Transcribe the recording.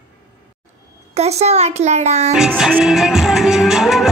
कसा वाटला डान्स?